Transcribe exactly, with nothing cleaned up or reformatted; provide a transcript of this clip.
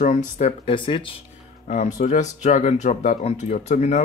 From step S H. Um, so just drag and drop that onto your terminal.